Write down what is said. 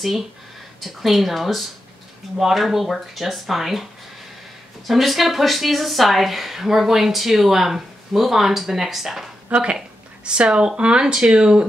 To clean those. Water will work just fine. So I'm just going to push these aside. We're going to move on to the next step. Okay, so on to